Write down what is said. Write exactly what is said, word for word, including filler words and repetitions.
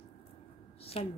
Salut.